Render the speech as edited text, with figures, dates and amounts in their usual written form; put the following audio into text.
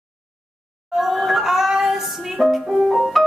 I speak.